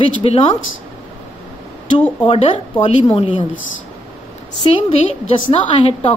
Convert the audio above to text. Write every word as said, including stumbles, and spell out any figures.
Which belongs to order Polemoniales. Same way, just now I had talked.